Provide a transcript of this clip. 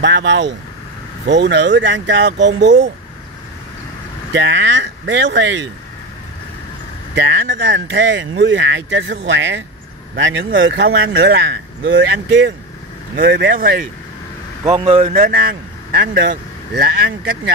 Bà bầu, phụ nữ đang cho con bú, chả béo phì, chả nó có hành thê nguy hại cho sức khỏe. Và những người không ăn nữa là người ăn kiêng, người béo phì. Còn người nên ăn, ăn được là ăn cách nhỏ.